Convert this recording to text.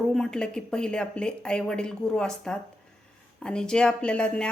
गुरु म्हटलं की पहिले आपले आईवडील गुरु असतात आणि जे आपल्याला ज्ञान.